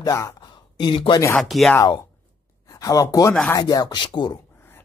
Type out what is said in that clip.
Ilikuwa ni haki yao, hawakuona haja ya kushukuru.